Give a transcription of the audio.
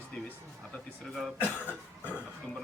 23. आता तिसरं गाळप ऑक्टोबर.